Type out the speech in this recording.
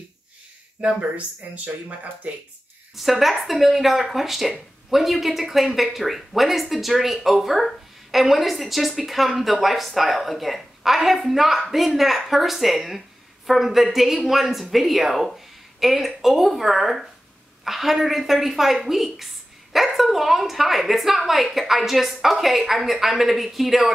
Numbers and show you my updates. So that's the million-dollar question. When do you get to claim victory? When is the journey over? And when does it just become the lifestyle again? I have not been that person from the day one's video in over 135 weeks. That's a long time. It's not like I just, okay, I'm gonna be keto.